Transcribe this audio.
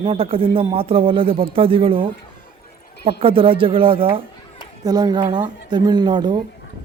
ಕರ್ನಾಟಕದಿಂದ ಮಾತ್ರವಲ್ಲದೆ ಭಕ್ತಾದಿಗಳು ಪಕ್ಕದ ರಾಜ್ಯಗಳಾದ ತೆಲಂಗಾಣ, ತಮಿಳುನಾಡು.